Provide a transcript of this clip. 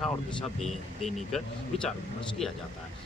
और दिशा देने का विचार विमर्श किया जाता है।